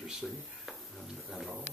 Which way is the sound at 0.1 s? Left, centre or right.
Centre.